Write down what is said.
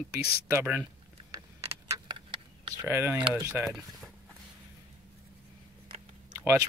Be stubborn. Let's try it on the other side. Watch